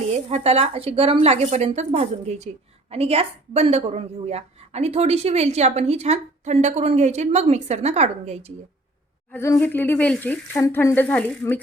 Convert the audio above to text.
हाताला अशी गरम लागेपर्यंतच भाजून घ्यायची आणि गॅस बंद करून घेऊया. आणि थोडीशी वेलची आपण ही छान थंड करून घ्यायची, मग मिक्सरनं काढून घ्यायची आहे. भाजून घेतलेली वेलची छान थंड झाली.